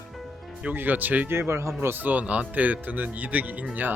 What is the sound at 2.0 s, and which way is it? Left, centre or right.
Speech, right.